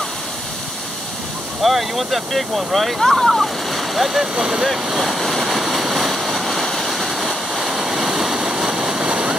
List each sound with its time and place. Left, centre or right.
1.6 s speech: centre
4.8 s waves: centre
8.4 s waterfall: centre
9.1 s waterfall: right